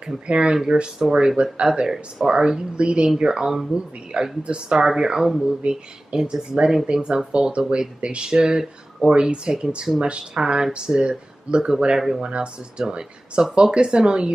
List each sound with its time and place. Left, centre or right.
0.3 s speech: centre